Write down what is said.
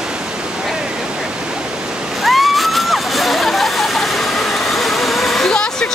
All right, go for it. She lost her.